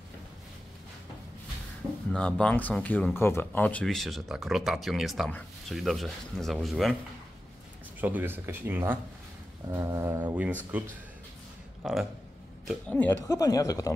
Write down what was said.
Na bank są kierunkowe. Oczywiście, że tak. Rotation jest tam, czyli dobrze założyłem. Z przodu jest jakaś inna Winscoot, ale to, a nie, to chyba nie, tylko tam.